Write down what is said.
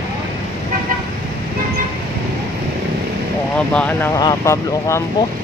O habaan ng Pablo Ocampo.